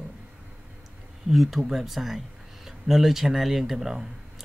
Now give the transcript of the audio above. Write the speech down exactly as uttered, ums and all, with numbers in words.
YouTube website នៅលើ channel យើងតែម្ដង។